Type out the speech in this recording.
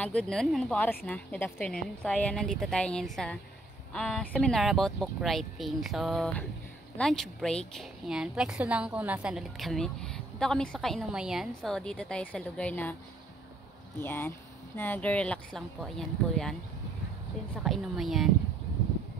Good noon. Ano pong oras na? Good afternoon. So, ayan, nandito tayo ngayon sa seminar about book writing. So, lunch break. Ayan, flex lang kung nasan ulit kami. Dito kami sa Kainumayan. So, dito tayo sa lugar na, ayan, nagre-relax lang po. Ayan po yan. So, yun sa Kainumayan.